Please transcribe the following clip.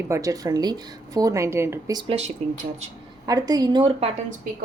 Budget friendly, ₹499 plus shipping charge. அடுத்து இன்னொரு patterns. Peacock.